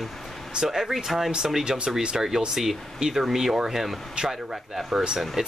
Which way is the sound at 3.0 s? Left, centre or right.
Centre.